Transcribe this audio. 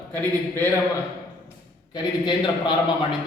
ಖರೀದಿ ಕೇಂದ್ರ ಪ್ರಾರಂಭ ಮಾಡಿದ್ದು.